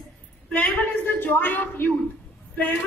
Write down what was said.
Farewell is the joy of youth. Farewell.